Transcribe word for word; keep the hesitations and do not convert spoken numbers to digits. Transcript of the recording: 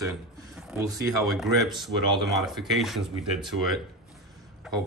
We'll see how it grips with all the modifications we did to it. Hope.